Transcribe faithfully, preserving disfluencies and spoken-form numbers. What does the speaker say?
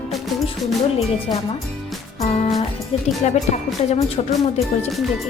খুবই সুন্দর লেগেছে আমার। অ্যাথলেটিক ক্লাবের ঠাকুরটা যেমন ছোটোর মধ্যে করেছে, কিন্তু।